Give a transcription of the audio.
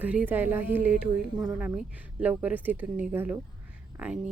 घरी जायलाही लेट होईल म्हणून आम्ही लवकरच तिथून निघालो. आणि.